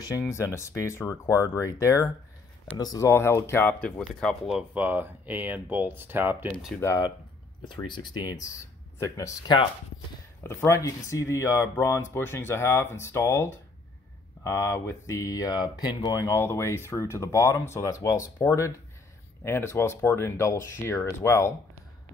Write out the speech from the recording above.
Bushings and a spacer required right there. And this is all held captive with a couple of AN bolts tapped into that 3/16 thickness cap. At the front, you can see the bronze bushings I have installed with the pin going all the way through to the bottom, so that's well supported, and it's well supported in double shear as well.